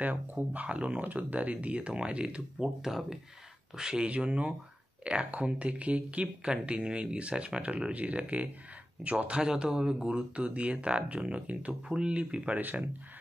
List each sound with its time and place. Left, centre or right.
0.0 s speech: right
0.5 s speech: right
2.9 s speech: centre; by 12.5 s right
12.5 s speech: right